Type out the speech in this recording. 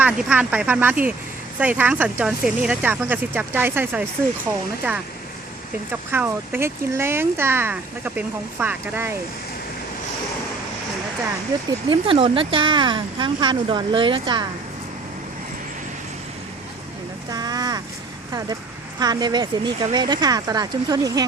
านที่ผ่านไปผ่านมาที่ใส่ทางสัญจรเส้นนี้นะจ๊ะเพิ่นก็สิจับใจใส่สอยซื้อของนะจ๊ะ เป็นกับข้าวแต่เฮ็ดกินแรงจ้าแล้วก็เป็นของฝากก็ได้ นี่นะจ๊ะอยู่ติดริมถนนนะจ๊ะทางผ่านอุดรเลยนะจ๊ะ นี่นะจ๊ะถ้าได้ผ่านได้แวะเส้นนี้ก็แวะได้อค่ะ ตลาดชุมชนอีกแห่ง